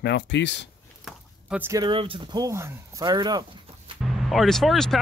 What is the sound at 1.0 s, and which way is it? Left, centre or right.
Speech, centre.